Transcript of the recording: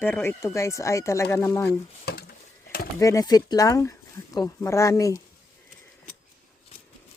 Pero ito guys ay talaga namang benefit lang. Ako, marami.